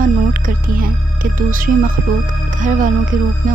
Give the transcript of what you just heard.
Note करती हैं कि दूसरी मखलूक घर वालों के रूप में।